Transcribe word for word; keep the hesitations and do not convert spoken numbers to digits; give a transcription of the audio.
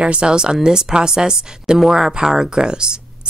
Ourselves on this process, the more our power grows.